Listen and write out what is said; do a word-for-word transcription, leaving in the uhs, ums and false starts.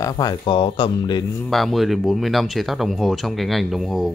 Đã phải có tầm đến ba mươi đến bốn mươi năm chế tác đồng hồ trong cái ngành đồng hồ.